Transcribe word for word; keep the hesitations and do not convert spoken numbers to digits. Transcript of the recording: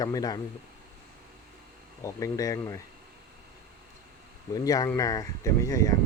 จำไม่ได้ไม่รู้ ออกแดงๆหน่อย เหมือนยางนา แต่ไม่ใช่ยาง